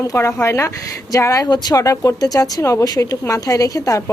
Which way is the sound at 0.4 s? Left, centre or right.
Left.